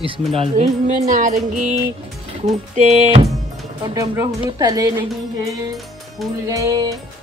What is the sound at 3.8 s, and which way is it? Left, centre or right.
Speech, centre.